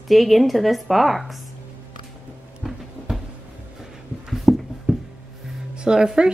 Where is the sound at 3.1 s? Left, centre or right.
Centre.